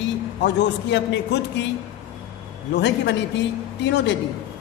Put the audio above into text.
और जो उसकी अपनी खुद की लोहे की बनी थी, तीनों दे दी।